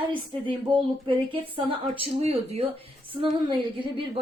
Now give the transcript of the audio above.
Her istediğin bolluk bereket sana açılıyor diyor. Sınavınla ilgili bir